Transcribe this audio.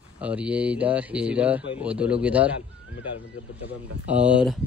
और ये इधर, ये इधर, वो दो लोग इधर। और।